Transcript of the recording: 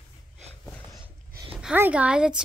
Hi guys, it's